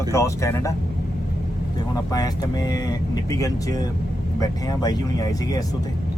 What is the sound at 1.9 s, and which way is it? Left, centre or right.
Speech, centre.